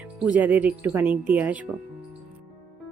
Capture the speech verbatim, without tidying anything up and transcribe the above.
পূজাদের একটুখানি দিয়ে আসবো।